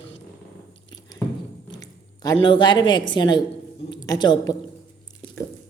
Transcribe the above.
കണ്ണൂക്കാരെ മാക്സിയാണ് ആ ചോപ്പ്.